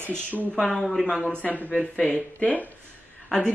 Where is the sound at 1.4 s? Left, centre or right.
Left.